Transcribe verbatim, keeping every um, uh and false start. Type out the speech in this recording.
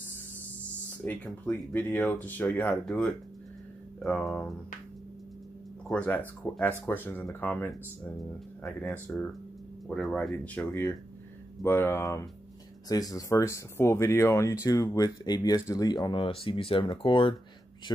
A complete video to show you how to do it. Um, of course, ask, ask questions in the comments and I can answer whatever I didn't show here. But um, so this is the first full video on YouTube with A B S delete on a C B seven Accord.